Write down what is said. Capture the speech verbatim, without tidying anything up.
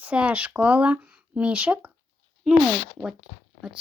Це школа мішок. Ну, от.